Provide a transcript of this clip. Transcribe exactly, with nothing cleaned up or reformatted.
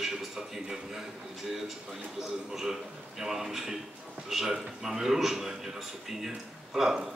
Się w ostatnich dniach dzieje, czy pani prezydent może miała na myśli, że mamy różne nieraz opinie prawne.